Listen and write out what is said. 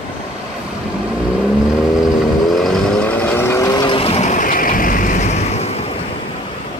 (no speech)